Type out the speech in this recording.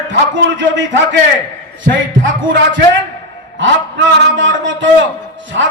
ঠাকুর যদি থাকে, সেই ঠাকুর আছেন আপনার আমার মতো।